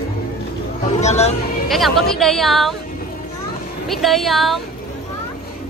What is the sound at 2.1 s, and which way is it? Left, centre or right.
Speech, centre.